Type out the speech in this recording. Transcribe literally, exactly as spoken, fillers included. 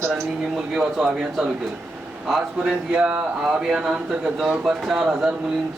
सरांनी हे मुलगी वाचवा अभियान चालू केलं. आजपर्यंत या अभियानाअंतर्गत जवळपास चार हजार मुलींची.